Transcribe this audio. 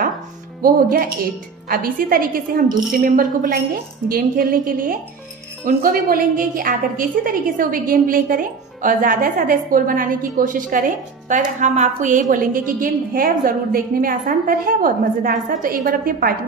वो हो गया 8। अब इसी तरीके से हम दूसरे मेंबर को बुलाएंगे गेम खेलने के लिए, उनको भी बोलेंगे कि आकर के इसी तरीके से वो भी गेम प्ले करें और ज़्यादा से ज़्यादा स्कोर बनाने की कोशिश करें। पर हम आपको यही बोलेंगे कि गेम है ज़रूर देखने में आसान, पर है बहुत मज़ेदार सा। तो एक बार अपने पार्टी।